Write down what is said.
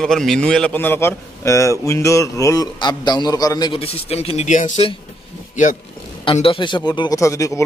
আপোনালোকৰ মেনুৱেল আপোনালোকৰ window roll up ডাউনৰ কাৰণে গোটেই চিষ্টেমখিনি দিয়া আছে। ইয়াত আণ্ডাৰ থাই ছাপৰ্টৰ কথা যদি ক'ব।